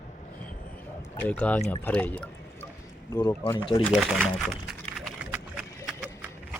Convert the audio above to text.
એક આ અહીંયા ફરે છે, દોરો પાણી ચડી જશે આના ઉપર.